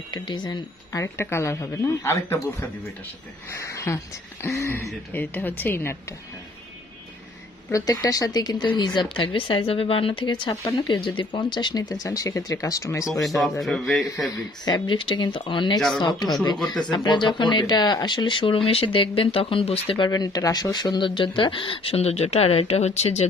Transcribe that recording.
একটা ডিজাইন, আরেকটা কালার হবে না? আরেকটা বোরখা দিবে এটার সাথে। আচ্ছা, এটা হচ্ছে ইনারটা। প্রত্যেকটার সাথে কিন্তু হিজাব থাকবে। সাইজ হবে 52 থেকে 56। কেউ যদি 50 নিতে চান সেক্ষেত্রে কাস্টমাইজ করে দেওয়া যাবে। ফ্যাব্রিক্সটা কিন্তু অনেক সফট হবে। আপনারা যখন এটা আসলে শোরুমে এসে দেখবেন তখন বুঝতে পারবেন এটার আসল সৌন্দর্যটা। আর এটা হচ্ছে যে।